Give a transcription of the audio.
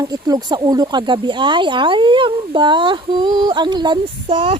Itlog sa ulo kagabi ay ang baho, ang lansa.